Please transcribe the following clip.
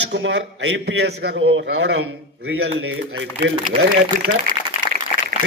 Kumar IPS గారు రావడం really I feel very happy, sir.